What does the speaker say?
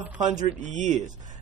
100 years.